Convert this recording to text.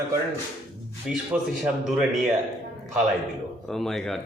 করেন 20-25 হাত দূরে নিয়ে ফালাই দিল। ও মাই গড।